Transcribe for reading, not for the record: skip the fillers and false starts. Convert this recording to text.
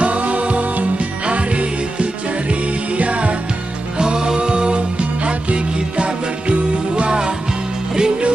Oh, hari itu ceria. Oh, hati kita berdua rindu.